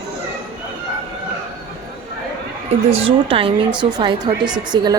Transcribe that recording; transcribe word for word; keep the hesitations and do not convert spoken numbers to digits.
ಇದು zoo timings five thirty ಸಿಕ್ಸಿಗೆಲ್ಲ.